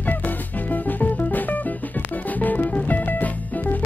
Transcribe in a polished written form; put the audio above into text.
(no speech)